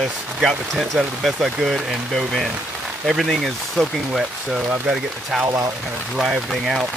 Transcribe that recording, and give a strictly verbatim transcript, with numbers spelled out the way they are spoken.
Got the tent set up the best I could and dove in. Everything is soaking wet, so I've got to get the towel out and kind of dry everything out.